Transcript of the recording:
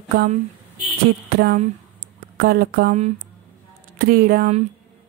कम चित्रम कलकम त्रीणम।